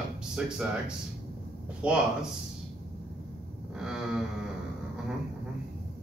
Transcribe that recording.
6x plus,